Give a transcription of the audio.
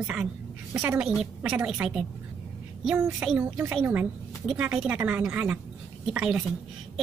Saan. Masyadong mainit, masyadong excited. Yung sa inuman, hindi pa kayo tinatamaan ng alak, hindi pa kayo lasing.